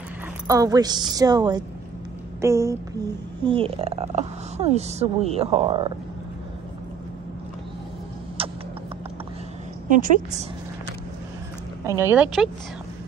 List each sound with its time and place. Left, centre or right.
0.5 s a woman's voice: centre
8.4 s a sound: right
9.8 s a woman's voice: right
12.0 s a woman's voice: centre